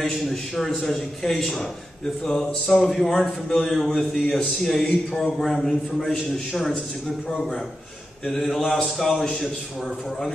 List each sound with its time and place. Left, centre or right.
0.0 s a man's voice: centre
3.7 s a man's voice: centre